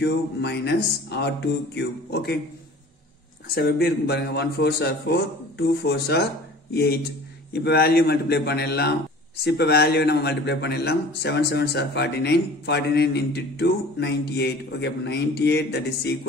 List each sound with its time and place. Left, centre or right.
0.0 s a man's voice: left
3.5 s a man's voice: left